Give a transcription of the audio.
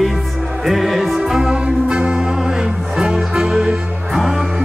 Ist es am Rhein so schön am